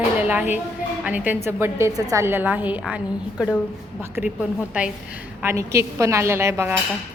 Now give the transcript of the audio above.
राहिलेलं आहे आणि त्यांचं बड्डेचं चाललेलं आहे आणि इकडं भाकरी पण होत आहेत आणि केक पण आलेला आहे बघा आता.